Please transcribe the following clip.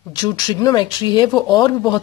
जो ट्रिग्नोमेट्री है वो और भी बहुत।